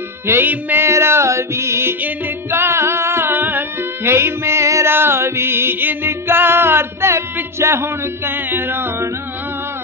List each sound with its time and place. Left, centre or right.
0.3 s music: right
0.7 s music: right
2.0 s music: right
2.5 s music: right
4.1 s music: right
4.8 s music: right
8.3 s music: right